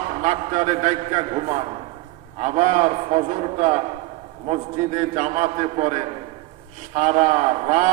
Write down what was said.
নাকটারে ডাইকা ঘুমান, আবার ফজরটা মসজিদে জামাতে পড়েন, সারা রাত।